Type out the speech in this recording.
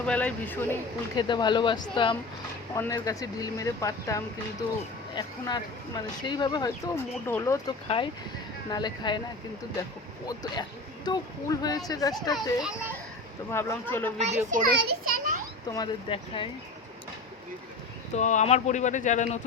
ছোটোবেলায় ভীষণই কুল খেতে ভালোবাসতাম, অন্যের কাছে ঢিল মেরে পারতাম, কিন্তু এখন আর মানে সেইভাবে হয়তো মুড হলো তো খাই, নালে খায় না। কিন্তু দেখো কত এত কুল হয়েছে গাছটাতে, তো ভাবলাম চলো ভিডিও করে তোমাদের দেখাই। তো আমার পরিবারে যারা নতুন।